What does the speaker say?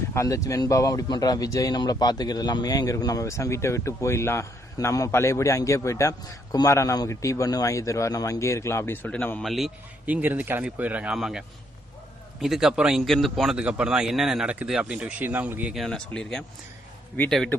அந்த வெண்பாவும் அப்படி பண்ணுறான், விஜய் நம்மளை பார்த்துக்கிறது நம்ம ஏன் இங்கே இருக்கணும், நம்ம விஷம் வீட்டை விட்டு போயிடலாம், நம்ம பழையபடி அங்கேயே போயிட்டா குமாரா நமக்கு டீ பண்ணு வாங்கி தருவார், நம்ம அங்கேயே இருக்கலாம் அப்படின்னு சொல்லிட்டு நம்ம மல்லி இங்கேருந்து கிளம்பி போயிடுறாங்க. ஆமாங்க, இதுக்கப்புறம் இங்கேருந்து போனதுக்கப்புறம் தான் என்னென்ன நடக்குது அப்படின்ற விஷயம் தான் உங்களுக்கு ஏற்கனவே நான் சொல்லியிருக்கேன். வீட்டை விட்டு.